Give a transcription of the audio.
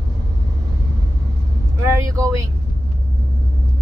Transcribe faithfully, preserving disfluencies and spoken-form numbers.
Where are you going?